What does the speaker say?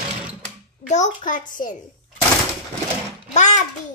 Dokachin. Bobby.